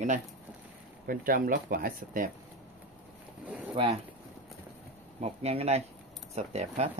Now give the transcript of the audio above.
Ở đây bên trong lót vải sạch đẹp và một ngăn ở đây sạch đẹp hết.